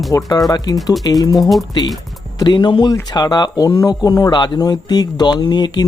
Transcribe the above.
ভোটাররা কিন্তু এই মুহূর্তে তৃণমূল ছাড়া অন্য কোনো রাজনৈতিক দল নিয়ে কিন্তু।